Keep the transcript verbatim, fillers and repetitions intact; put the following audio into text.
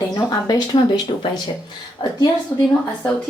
માટેનો આ બેસ્ટમાં બેસ્ટ ઉપાય છે. અત્યાર સુધીનો આ સૌથી.